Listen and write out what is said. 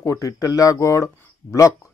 ଓ Titilagarh block.